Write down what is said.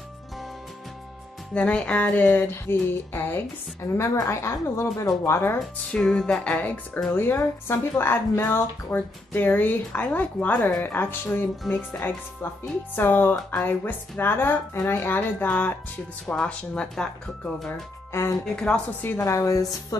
Then I added the eggs. And remember, I added a little bit of water to the eggs earlier. Some people add milk or dairy. I like water. It actually makes the eggs fluffy. So I whisked that up and I added that to the squash and let that cook over. And you could also see that I was flipping